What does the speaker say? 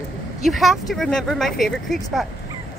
You have to remember my favorite creek spot.